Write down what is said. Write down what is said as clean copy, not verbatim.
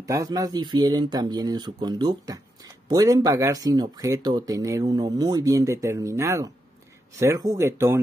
Fantasmas difieren también en su conducta. Pueden vagar sin objeto o tener uno muy bien determinado. Ser juguetones.